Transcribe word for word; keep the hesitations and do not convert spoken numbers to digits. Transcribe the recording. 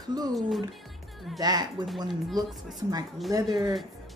Include that with one of the looks with some like leather.